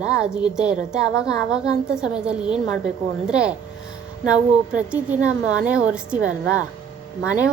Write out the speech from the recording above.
ಅದು ಇದ್ದೇ ಇರುತ್ತೆ. ಆವಾಗ ಅಂಥ ಸಮಯದಲ್ಲಿ ಏನು ಮಾಡಬೇಕು ಅಂದರೆ, ನಾವು ಪ್ರತಿದಿನ ಮನೆ ಒರೆಸ್ತೀವಲ್ವ, ಮನೆ.